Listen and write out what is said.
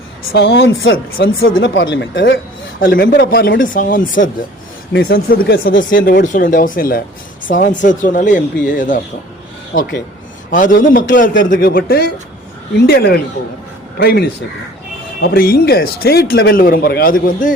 Sansad, சன்சத்னா parliament, அதில் member of parliament Sansad. நீ சன்சதுக்கு சதஸ்யன்ற word சொல்ல வேண்டிய அவசியம் இல்லை. சான்சத் சொன்னாலே எம்பி தான் அர்த்தம். ஓகே, அது வந்து மக்களால் தேர்ந்தெடுக்கப்பட்டு இந்தியா லெவலுக்கு போகும், பிரைம் மினிஸ்டருக்கு. அப்புறம் இங்கே ஸ்டேட் லெவலில் வரும் பாருங்க, அதுக்கு வந்து.